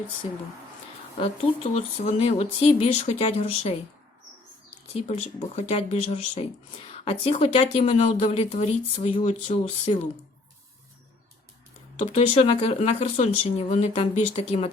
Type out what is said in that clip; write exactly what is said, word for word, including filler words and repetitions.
Силу. А тут от вони, оці більш хочуть грошей. Ці більш, хочуть більш грошей. А ці хочуть именно удовлетворити свою цю силу. Тобто, якщо на, Хер- на Херсонщині вони там більш такі.